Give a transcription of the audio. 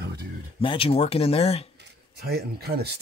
Oh, dude. Imagine working in there. Tight and kind of.